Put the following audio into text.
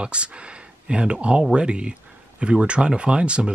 And already, if you were trying to find some of